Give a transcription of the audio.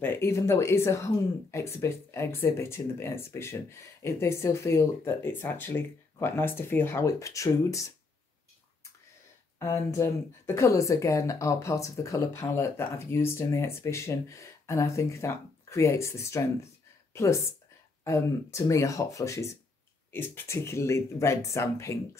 Even though it is a hung exhibit in the exhibition, they still feel that it's actually quite nice to feel how it protrudes. And the colours, again, are part of the colour palette that I've used in the exhibition, and I think that creates the strength. Plus, to me, a hot flush is particularly reds and pinks.